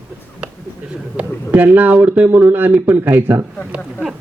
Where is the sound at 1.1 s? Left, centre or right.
Right.